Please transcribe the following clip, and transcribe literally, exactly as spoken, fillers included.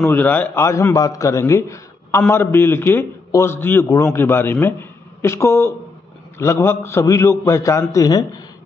मनोज राय। आज हम बात करेंगे अमरबेल के औषधीय गुणों के बारे में। इसको लगभग सभी लोग पहचानते हैं।